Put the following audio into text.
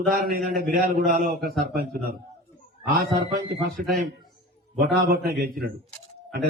ఉదాహరణ ఏంటంటే మిర్యాలగూడలో ఒక సర్పంచ్ ఉన్నారు. ఆ సర్పంచ్ ఫస్ట్ టైం బొటాబొట్టా గెలిచినాడు. అంటే